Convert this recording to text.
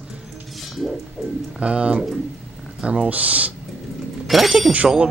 Armos. Can I take control of